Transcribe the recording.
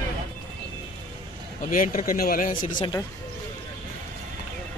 अभी एंटर करने वाले हैं सिटी सेंटर।